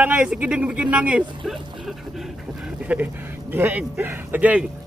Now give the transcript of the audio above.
Guys, si Kiding bikin nangis. Geng, geng.